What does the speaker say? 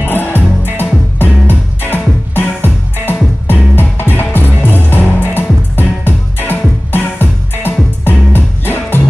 (no speech)